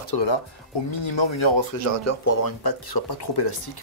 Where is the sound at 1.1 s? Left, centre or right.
Left.